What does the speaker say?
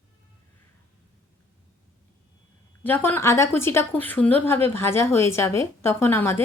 যখন আদা কুচিটা খুব সুন্দরভাবে ভাজা হয়ে যাবে তখন আমাদের